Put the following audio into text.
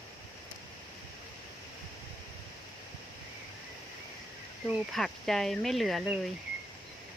ดูผักใจไม่เหลือเลย